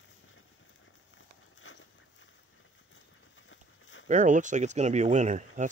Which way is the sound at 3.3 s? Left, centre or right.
Left.